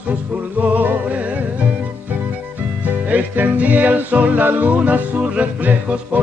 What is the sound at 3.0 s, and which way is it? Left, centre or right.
Music, right.